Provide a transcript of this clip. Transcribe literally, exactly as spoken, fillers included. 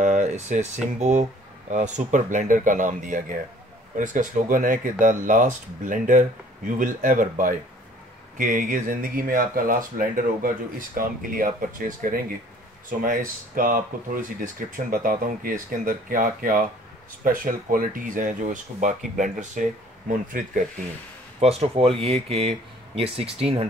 इसे सिम्बो super blender का नाम दिया गया है और इसका स्लोगन है कि the last blender you will ever buy, कि ये ज़िंदगी में आपका लास्ट ब्लेंडर होगा जो इस काम के लिए आप परचेज़ करेंगे। सो मैं इसका आपको थोड़ी सी डिस्क्रिप्शन बताता हूँ कि इसके अंदर क्या क्या स्पेशल क्वालिटीज़ हैं जो इसको बाकी ब्लेंडर से मुनफरिद करती हैं। First of all ये कि ये सिक्सटीन।